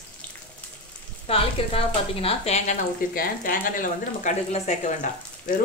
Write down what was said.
தாளிக்கிறதுக்காக பார்த்தீங்கன்னா தேங்காய் எண்ணெய் ஊற்றிருக்கேன். தேங்காய் எண்ணெயில் வந்து நம்ம கடுகுலாம் சேர்க்க வேண்டாம். வெறும்